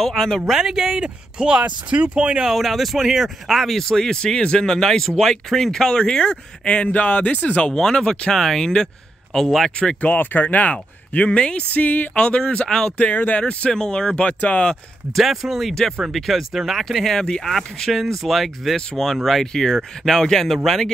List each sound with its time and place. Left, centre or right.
0.0 s speech: centre
0.6 s speech: centre
2.5 s speech: centre; by 7.7 s left
7.7 s speech: centre
9.8 s speech: left
10.1 s speech: left
11.8 s speech: left
12.1 s speech: left
12.9 s speech: left
15.1 s speech: centre
17.2 s speech: centre
17.5 s speech: centre